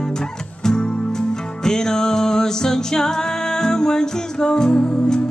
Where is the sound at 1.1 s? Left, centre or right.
Centre.